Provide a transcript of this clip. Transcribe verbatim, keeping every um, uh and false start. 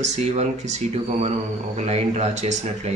C వన్కి C టూకి మనం ఒక లైన్ డ్రా చేసినట్లయితే.